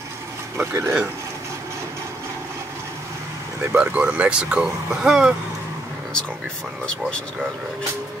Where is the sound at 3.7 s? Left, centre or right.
Centre.